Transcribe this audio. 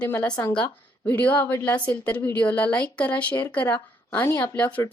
मला सांगा. व्हिडिओ आवडला असेल तर व्हिडिओला लाईक करा, शेअर करा आणि आपल्या फ्रूट.